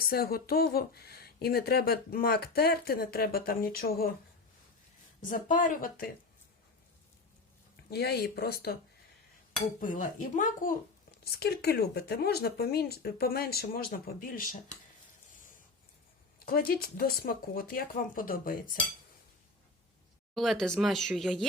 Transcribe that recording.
Все готово. І не треба мак терти, не треба там нічого запарювати. Я її просто купила. І маку скільки любите, можна поменше, можна побільше. Кладіть до смаку, от як вам подобається. Рулети змащую яєчком.